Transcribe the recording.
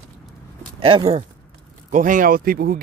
Ever. Go hang out with people who